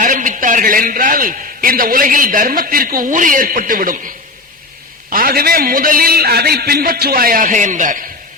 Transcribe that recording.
ஆரம்பித்தார்கள் என்றால் இந்த உலகில் தர்மத்திற்கு ஊறு ஏற்பட்டுவிடும். ஆகவே முதலில் அதை பின்பற்றுவாயாக என்றார்.